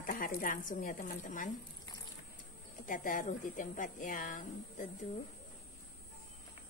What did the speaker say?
Matahari langsung ya teman-teman. Kita taruh di tempat yang teduh.